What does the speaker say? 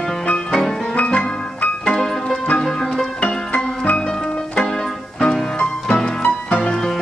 (no speech)